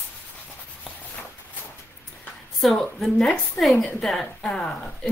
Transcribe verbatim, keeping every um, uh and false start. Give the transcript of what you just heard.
So the next thing that uh,